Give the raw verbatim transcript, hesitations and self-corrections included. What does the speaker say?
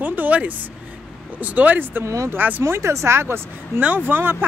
Com dores. Os dores do mundo, as muitas águas não vão apagar.